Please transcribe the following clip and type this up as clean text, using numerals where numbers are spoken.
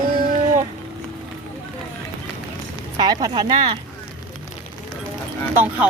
สายพัฒนา ต้องเข้า